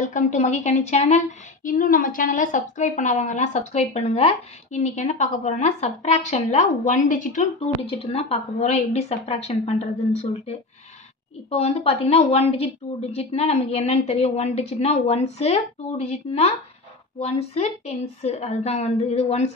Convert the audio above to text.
Welcome to Magikani channel. இன்னும் நம்ம சேனலை சப்ஸ்கிரைப் பண்ணாதவங்கெல்லாம் சப்ஸ்கிரைப் பண்ணுங்கள். இன்றைக்கி என்ன பார்க்க போகிறோம்னா, சப்ட்ராக்ஷனில் 1 டிஜிட்டும் 2 டிஜிட்டும் தான் பார்க்க போகிறோம். எப்படி சப்ட்ராக்ஷன் பண்ணுறதுன்னு சொல்லிட்டு. இப்போ வந்து பார்த்திங்கன்னா 1 டிஜிட் 2 டிஜிட்னா நமக்கு என்னென்னு தெரியும். 1 டிஜிட்னா ஒன்ஸு, 2 டிஜிட்னா ஒன்ஸு டென்ஸு. அதுதான் வந்து இது ஒன்ஸ்.